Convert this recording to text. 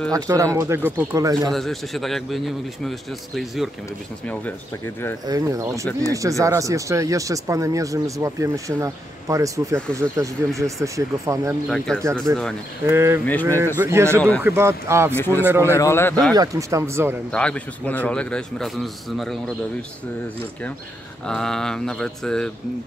Aktora młodego pokolenia. Szkoda, że jeszcze się tak jakby nie mogliśmy jeszcze skleić z Jurkiem, żebyś nas miał, wiesz, takie dwie. Nie no, oczywiście, jakby, zaraz jeszcze z panem Jerzym złapiemy się na parę słów, jako że też wiem, że jesteś jego fanem. i tak Tak jest, jakby zdecydowanie. Mieliśmy też wspólne Jerzy był role. chyba, wspólne role, był tak. jakimś tam wzorem. Tak, mieliśmy wspólne role, graliśmy razem z Marylą Rodowicz, z Jurkiem. A nawet